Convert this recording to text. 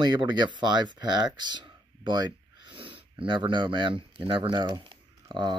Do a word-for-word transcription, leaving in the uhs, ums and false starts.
Only able to get five packs, but you never know, man. You never know. Uh,